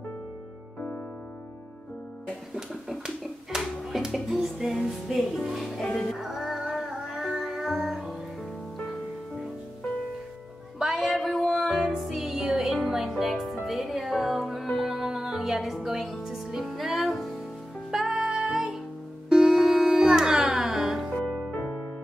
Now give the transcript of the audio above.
Dance, baby. Bye everyone. See you in my next video. Yan is going to sleep now. Bye.